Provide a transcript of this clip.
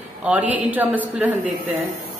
और ये इंट्रामस्कुलर हम देते हैं।